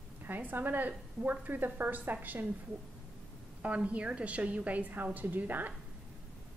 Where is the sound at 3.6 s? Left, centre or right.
Centre.